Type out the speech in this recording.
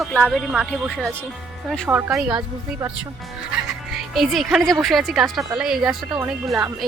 ক্লাবেরই মাঠে বসে আছি, মানে সরকারি গাছ, বুঝতেই পারছো। এই যে এখানে যে বসে আছি গাছটার তলায়, এই গাছটাতে অনেকগুলো আম।